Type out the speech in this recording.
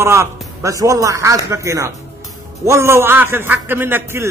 وراك، بس والله احاسبك هناك، والله واخذ حقي منك كله.